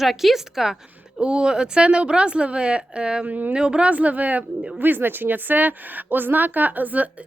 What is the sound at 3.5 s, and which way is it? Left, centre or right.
A woman's voice, centre.